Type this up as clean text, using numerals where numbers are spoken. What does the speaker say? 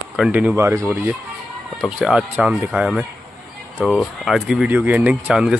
Continue बारिश हो रही है, तब से आज चांद दिखाया हमें। तो आज की वीडियो की एंडिंग चांद के।